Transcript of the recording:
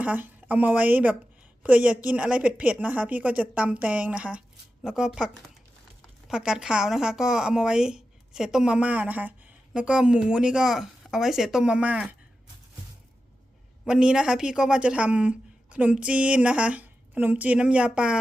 นะคะ เอามาไว้แบบเผื่ออยากกินอะไรเผ็ดๆนะคะ พี่ก็จะตำแตงนะคะ แล้วก็ผักกาดขาวนะคะ ก็เอามาไว้ใส่ต้มมาม่านะคะ แล้วก็หมูนี่ก็เอาไว้ใส่ต้มมาม่า วันนี้นะคะ พี่ก็ว่าจะทำขนมจีนนะคะ ขนมจีนน้ำยาปลา